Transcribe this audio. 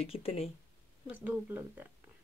कितनी? बस धूप लग जाए।